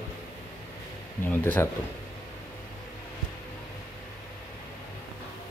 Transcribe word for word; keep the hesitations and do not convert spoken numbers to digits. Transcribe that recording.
Ini lantai satu.